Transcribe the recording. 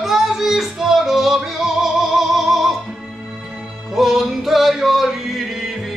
Esistono più, con te io li.